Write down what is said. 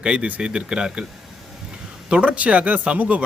கைது செய்திருக்கிறார்கள். தொடர்ச்சியாக சமூக